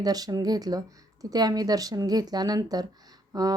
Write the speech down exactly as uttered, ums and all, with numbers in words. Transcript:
दर्शन घेतलं. तिथे आम्ही दर्शन घेतल्यानंतर.